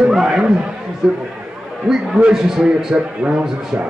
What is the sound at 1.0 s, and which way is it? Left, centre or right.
A man's voice, centre.